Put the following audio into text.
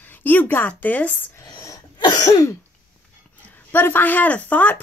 You got this. But if I had a thought